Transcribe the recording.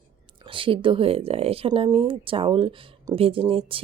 সিদ্ধ হয়ে যায়। এখানে আমি চাউল ভেজে নিচ্ছি।